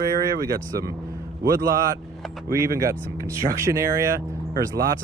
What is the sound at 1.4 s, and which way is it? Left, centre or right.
Speech, right.